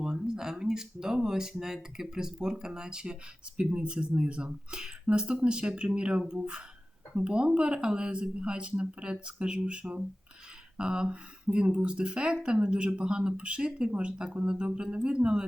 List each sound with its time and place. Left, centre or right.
0.3 s speech: centre